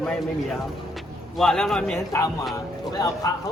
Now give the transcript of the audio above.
ไม่มีแล้วครับ ว่าแล้วทำไมไม่เห็นตามมาไปเอาพระเขา